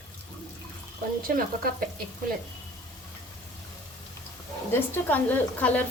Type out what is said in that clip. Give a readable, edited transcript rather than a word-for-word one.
కొంచెం ఒక కప్, ఎక్కువ లేదు. Just colour.